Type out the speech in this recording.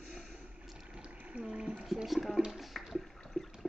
Nee, hier ist gar nichts.